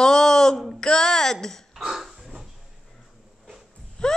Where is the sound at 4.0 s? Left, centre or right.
Centre.